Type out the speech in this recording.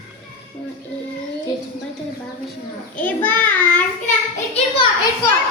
এবার। এরপর।